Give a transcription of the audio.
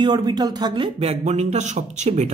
Orbital থাকলে back বন্ডিংটা সবচেয়ে বেটার।